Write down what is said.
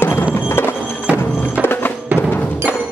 (no speech)